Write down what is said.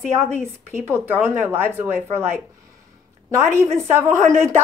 See all these people throwing their lives away for like not even several hundred.